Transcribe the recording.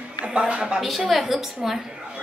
I bought a bobby pin. You should wear hoops more.